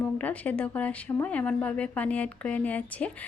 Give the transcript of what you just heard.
মুগ ডাল সেদ্ধ করার সময় এমনভাবে পানি অ্যাড করে নিয়েছি।